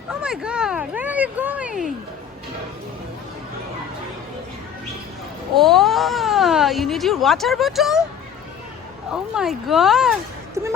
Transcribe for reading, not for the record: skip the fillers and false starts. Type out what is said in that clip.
Oh my God, where are you going? Oh, you need your water bottle? Oh my God. তুমি।